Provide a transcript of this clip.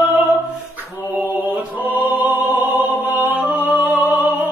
言葉。